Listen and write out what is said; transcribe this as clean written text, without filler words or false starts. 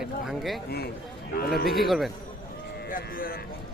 ভাঙ্গে তাহলে বিক্রি করবেন।